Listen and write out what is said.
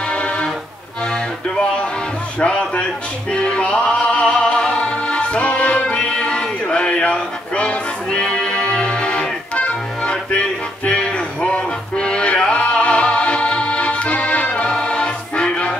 Dva šátečky má, jsou bílé jako sníh, a ty ti hochu dám, jsou lásky.